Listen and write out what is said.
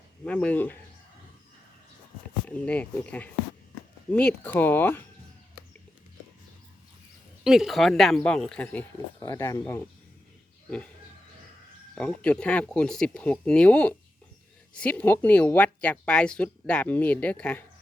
มาเบิง อันแรกนี่ค่ะ มีดขอ ดามบ้องค่ะนี่มีดขอดามบ้อง2.5คูณ16 นิ้ว 16 นิ้ววัดจากปลายสุดดามมีดเด้อค่ะ